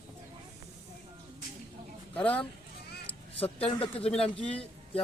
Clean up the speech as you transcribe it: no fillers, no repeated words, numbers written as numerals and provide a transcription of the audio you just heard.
कारण 97% जमीन आमची.